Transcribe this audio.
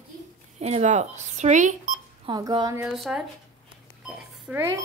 In about 3, I'll go on the other side. Okay, 3.